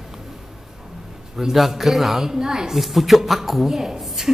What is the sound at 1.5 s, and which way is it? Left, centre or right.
Speech, centre.